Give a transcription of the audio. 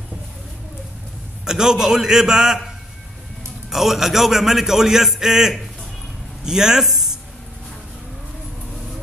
اجاوب أقول إيه بقى؟ اجاوب يا ملك أقول yes إيه؟ Yes.